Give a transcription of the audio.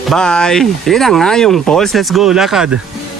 Bye! Yan na nga yung falls. Let's go, lakad.